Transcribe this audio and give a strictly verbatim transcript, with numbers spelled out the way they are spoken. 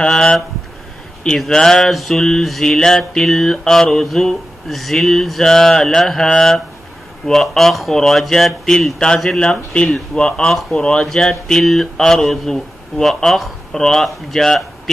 इज़ा ज़ुल्ज़िलतिल अर्ज़ु ज़िल्ज़ालहा व अख़रजतिल ताज़िर लाम तिल व अख़रजतिल अर्ज़ु व अख़रजतिल।